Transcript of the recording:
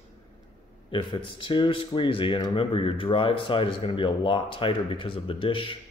If it's too squeezy, and remember your drive side is going to be a lot tighter because of the dish.